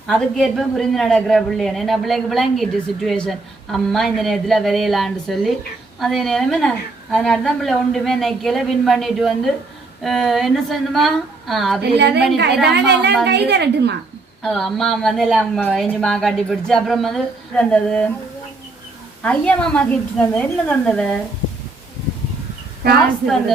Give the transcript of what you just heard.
அதுக்கேற்ப புரிந்து நடக்கிற பிள்ளைய. என்ன பிள்ளைக்கு விளங்கிட்டு சுச்சுவேஷன், அம்மா இந்த நேரத்தில் விரையலான்னு சொல்லி. அதே நேரமே நான் அதனால தான் பிள்ளை ஒன்றுமே நிற்கல. வின் பண்ணிட்டு வந்து என்ன சொன்னமா? அப்படி win பண்ணிட்டு வர அம்மா கை தரட்டுமா? அம்மா வந்து எல்லாம் எஞ்சுமா கட்டி பிடிச்சி அப்புறம் வந்து தந்தது ஐயா மாமா கிஃப்ட் தந்தது. என்ன தந்தவர்? காசு. தந்தது.